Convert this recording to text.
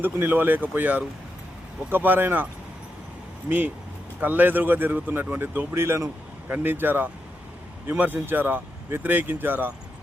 ఎందుకు నిలవలేకపోయారు? ఒక్కపారైనా మీ కళ్ళ ఎదురుగా జరుగుతున్నటువంటి దోపిడీలను ఖండించారా? విమర్శించారా? వ్యతిరేకించారా?